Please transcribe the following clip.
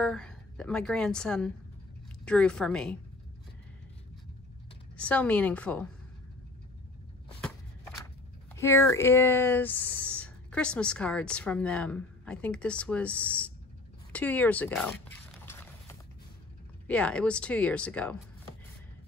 That my grandson drew for me. So meaningful. Here is Christmas cards from them. I think this was 2 years ago. Yeah, it was 2 years ago.